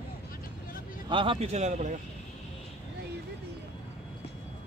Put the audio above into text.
हाँ हाँ, पीछे जाना पड़ेगा।